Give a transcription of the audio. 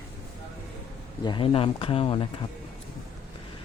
อย่าให้น้ำเข้านะครับ